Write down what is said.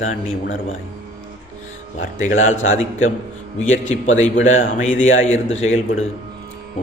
தான் நீ உணர்வாய். வார்த்தைகளால் சாதிக்க முயற்சிப்பதை விட அமைதியாய் இருந்து செயல்படு.